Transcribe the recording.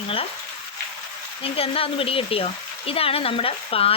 നിങ്ങൾക്ക് എന്താണെന്ന് പിടികിട്ടിയോ? ഇതാണ് നമ്മുടെ പാൽ.